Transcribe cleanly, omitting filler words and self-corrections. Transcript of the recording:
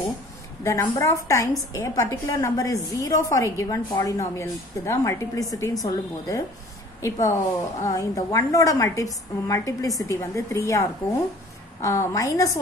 The number of times a particular number is 0 for a given polynomial தான் மல்டிப்ளிசிட்டின்னு சொல்லும்போது, இப்போ இந்த ஒன்னோட மல்டிப்ளிசிட்டி வந்து த்ரீயாக இருக்கும். மைனஸ்.